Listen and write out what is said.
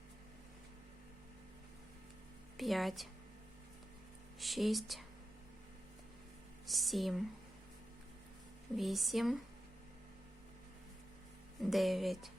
5, 6, 7, 8, 9.